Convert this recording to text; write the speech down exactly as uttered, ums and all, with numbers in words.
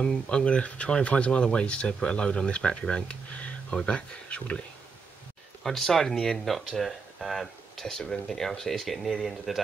I'm, I'm gonna try and find some other ways to put a load on this battery bank. I'll be back shortly. I decided in the end not to um, test it with anything else. It is getting near the end of the day.